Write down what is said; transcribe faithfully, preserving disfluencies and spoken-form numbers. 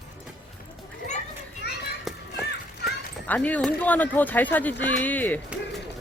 아니, 운동화는 더 잘 사지지.